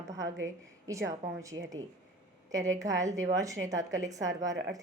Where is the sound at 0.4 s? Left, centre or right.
Centre.